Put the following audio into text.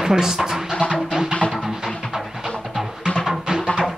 Christ.